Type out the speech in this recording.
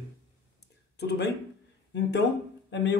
Tudo bem? Então, é meio